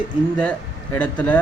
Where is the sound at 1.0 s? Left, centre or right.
Centre.